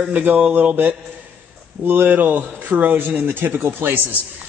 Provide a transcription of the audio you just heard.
Starting to go a little bit, little corrosion in the typical places.